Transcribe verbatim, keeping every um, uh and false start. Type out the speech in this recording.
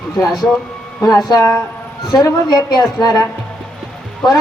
तर असो, म्हणून असा सर्वव्यापी असणारा.